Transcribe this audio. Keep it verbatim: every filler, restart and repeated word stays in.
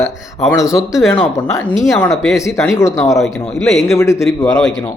அவனுக்கு சொத்து வேணும் அப்படின்னா நீ அவனை பேசி தனி கொடுத்தன வர வைக்கணும், இல்லை எங்கள் வீட்டுக்கு திருப்பி வர வைக்கணும்.